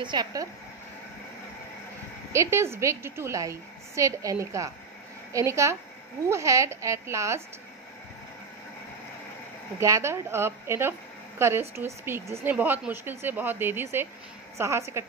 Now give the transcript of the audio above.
Chapter. It is wicked to lie, said Annika. Annika, who had at last gathered up enough courage to speak, जिसने बहुत मुश्किल से, बहुत देरी से साहस इकट्ठा।